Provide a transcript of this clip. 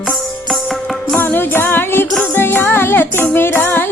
మనుజాళి హృదయాల తిమిరాలు.